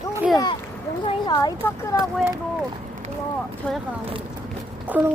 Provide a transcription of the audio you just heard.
근데 영상에서 아이파크라고 해도 이거 저작권 안 걸리죠. 그런.